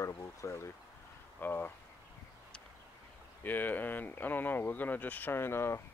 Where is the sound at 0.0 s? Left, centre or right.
Left.